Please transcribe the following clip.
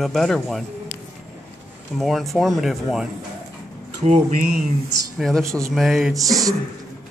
A better one, a more informative one. Cool beans. Yeah, this was made.